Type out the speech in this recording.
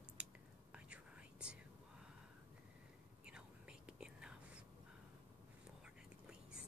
I try to, you know, make enough for at least.